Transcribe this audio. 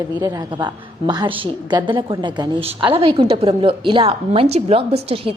వీరరాఘవ, మహర్షి, గద్దలకొండ గణేష్, అలవైకుంఠపురంలో ఇలా మంచి block buster hit.